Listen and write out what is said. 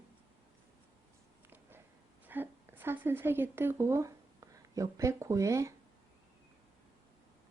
사슬 3개 뜨고 옆에 코에.